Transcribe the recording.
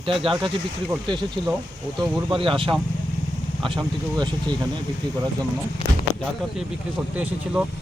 এটা যার কাছে বিক্রি করতে এসেছিল, ও তো ওর বাড়ি আসাম, আসাম থেকে ও এসেছে এখানে বিক্রি করার জন্য। যার কাছে বিক্রি করতে এসেছিল।